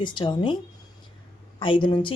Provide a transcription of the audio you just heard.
స్టవ్ని 5 నుంచి